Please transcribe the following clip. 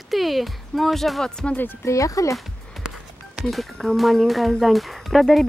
Ты, мы уже вот, смотрите, приехали. Смотрите, какое маленькое здание. Правда, ребята,